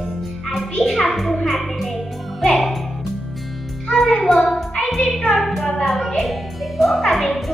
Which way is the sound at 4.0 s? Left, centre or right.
Centre.